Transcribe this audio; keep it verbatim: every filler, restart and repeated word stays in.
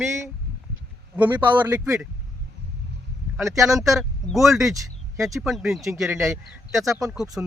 मी भूमी power liquid आणि त्यानंतर gold rich ह्याची पण ड्रिंचिंग केलेली आहे, त्याचा पण खूप सुंदर.